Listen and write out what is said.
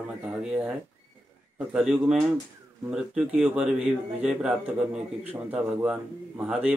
में कहा गया है। और कलयुग में मृत्यु के ऊपर भी विजय प्राप्त करने की क्षमता भगवान महादेव।